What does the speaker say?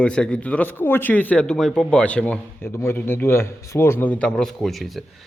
Ось як він тут розкочується, я думаю, побачимо. Я думаю, тут не дуже сложно він там розкочується.